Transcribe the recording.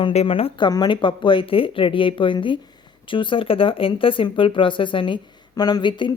ఉండే మన కమ్మని పప్పు అయితే రెడీ అయిపోయింది. చూసారు కదా ఎంత సింపుల్ ప్రాసెస్ అని. మనం విత్ ఇన్